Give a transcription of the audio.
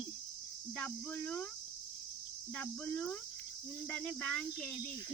డబ్బులు ఉండని బ్యాంకు ఏది?